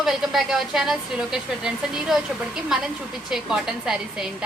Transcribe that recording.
Welcome back our channel Sri Lokeshwar Trends. And ఈ రోజు వచ్చేప్పటికి మనం చూపించే కాటన్ శారీస్.